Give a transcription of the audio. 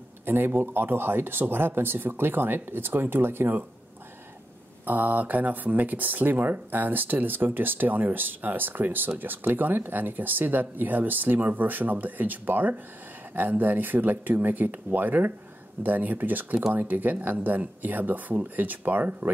Enable auto hide. So what happens if you click on it, it's going to, like, you know, kind of make it slimmer, and still it's going to stay on your screen. So just click on it and you can see that you have a slimmer version of the EdgeBar. And then if you'd like to make it wider, then you have to just click on it again, and then you have the full edge bar right.